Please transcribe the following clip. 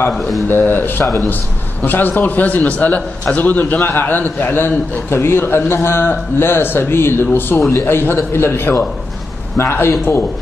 الشعب المصري. مش عايز أطول في هذه المسألة، عايز أقول إن الجماعة أعلنت إعلان كبير أنها لا سبيل للوصول لأي هدف إلا بالحوار مع أي قوة.